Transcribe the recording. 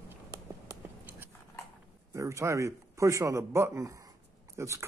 Every time you push on the button, it's